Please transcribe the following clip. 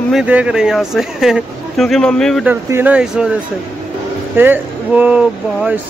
Mummy देख रही है यहाँ से, क्योंकि मम्मी भी डरती है ना इस वजह से। ए वो भाई।